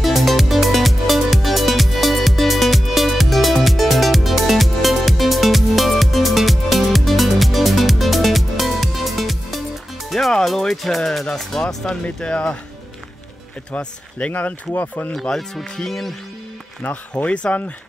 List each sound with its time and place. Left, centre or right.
0.0 s music: centre
11.0 s speech: centre
13.7 s speech: centre
15.1 s speech: centre
16.8 s speech: left